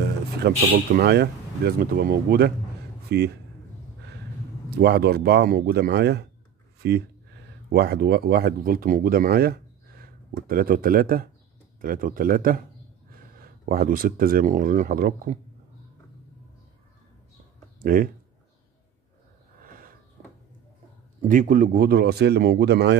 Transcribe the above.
في 5 فولت معايا دي لازم تبقى موجودة، في 1 و4 موجودة معايا، في 1 فولت موجودة معايا، والتلاتة وتلاتة، تلاتة وتلاتة، 1 و6 زي ما ورينا لحضراتكم. إيه دي كل الجهود الرئيسية اللي موجودة معايا.